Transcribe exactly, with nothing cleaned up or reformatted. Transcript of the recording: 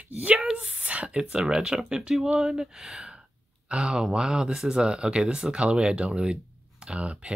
Yes! It's a Retro fifty-one. Oh, wow. This is a, okay, this is a colorway I don't really uh, pick.